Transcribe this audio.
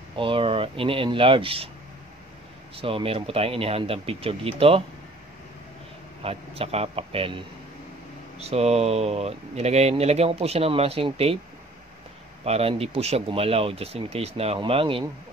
Or ini-enlarge. So meron po tayong inihandang picture dito at saka papel. So nilagyan ko po siya ng masking tape para hindi po siya gumalaw just in case na humangin.